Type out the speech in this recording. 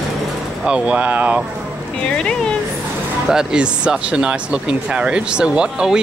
Oh wow. Here it is. That is such a nice looking carriage. So what are we